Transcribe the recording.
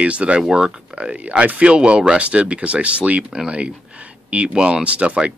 That I work, I feel well rested because I sleep and I eat well and stuff like